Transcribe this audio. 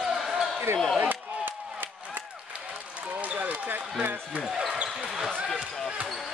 Get in there. There you go. Got to attack the basket. Smith.